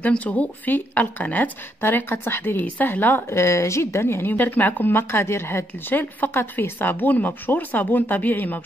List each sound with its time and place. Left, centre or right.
0.2 s speech: left
5.9 s speech: left